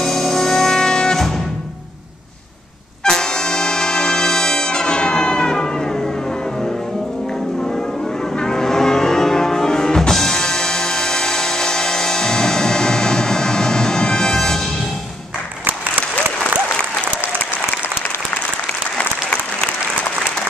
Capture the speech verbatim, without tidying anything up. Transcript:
(no speech)